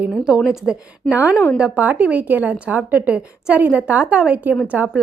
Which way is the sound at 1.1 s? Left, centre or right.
Right.